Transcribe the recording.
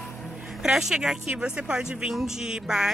Pra chegar aqui, você pode vir de barco.